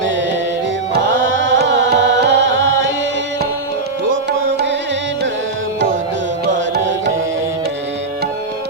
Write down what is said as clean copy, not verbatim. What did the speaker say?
मेरी माई, रूपहीन बुध बलहीन।